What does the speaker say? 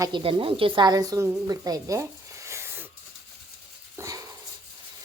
ಹಾಕಿದ್ದನ್ನು ಒಂಚೂರು ಸಾರನ್ನು ಸುಮ್ಮ ಬಿಡ್ತಾಯಿದ್ದೆ.